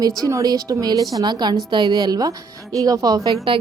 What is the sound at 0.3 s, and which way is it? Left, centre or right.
Speech, right.